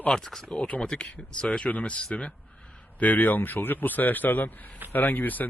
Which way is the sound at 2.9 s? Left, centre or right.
Left.